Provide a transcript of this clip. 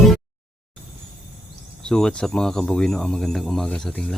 So what's up mga kabugoy, no? Ang magandang umaga sa ating lahat.